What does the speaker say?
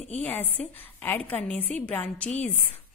ES add करने से branches.